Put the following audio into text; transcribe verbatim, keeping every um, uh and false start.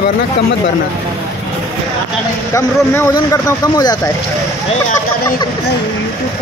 भरना, कम मत भरना। कम रोज मैं वजन करता हूँ, कम हो जाता है। नहीं आता नहीं कुछ नहीं। यूट्यूब।